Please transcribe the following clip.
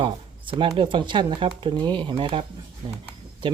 สามารถเลือกฟังก์ชันนะครับ ตัวนี้เห็นไหมครับเนี่ยจะ